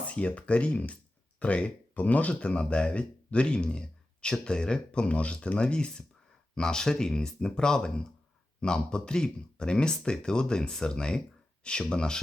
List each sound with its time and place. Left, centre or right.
0.0 s speech: left